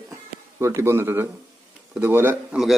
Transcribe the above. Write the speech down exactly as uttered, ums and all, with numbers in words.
വെട്ടി പോന്നിട്ടുണ്ട്. ഇതുപോലെ നമുക്ക്.